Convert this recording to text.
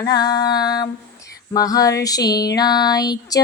મહર્ષીણાં.